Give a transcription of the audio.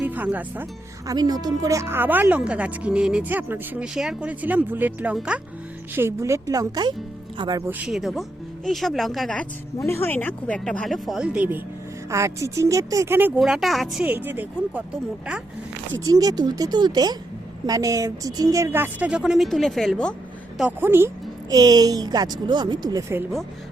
Fungus হয়। আমি নতুন করে আবার লঙ্কা গাছ কিনে এনেছি, আপনাদের সঙ্গে শেয়ার করেছিলাম বুলেট লঙ্কা, সেই বুলেট লঙ্কাই আবার বসিয়ে দেবো। এইসব লঙ্কা গাছ মনে হয় না খুব একটা ভালো ফল দেবে। আর চিচিঙ্গের তো এখানে গোড়াটা আছে, এই যে দেখুন কত মোটা চিচিঙ্গে। তুলতে তুলতে মানে চিচিঙ্গের গাছটা যখন আমি তুলে ফেলবো তখনই এই গাছগুলো আমি তুলে ফেলবো।